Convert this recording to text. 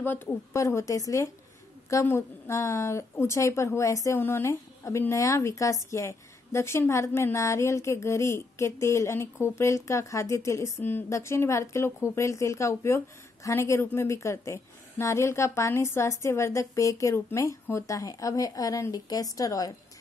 बहुत ऊपर होते, इसलिए कम ऊंचाई पर हो, ऐसे उन्होंने अभी नया विकास किया है। दक्षिण भारत में नारियल के गरी के तेल यानी खोपरेल का खाद्य तेल, इस दक्षिणी भारत के लोग खोपरेल तेल का उपयोग खाने के रूप में भी करते हैं। नारियल का पानी स्वास्थ्यवर्धक पेय के रूप में होता है। अब है अरंडी, कैस्टर ऑयल।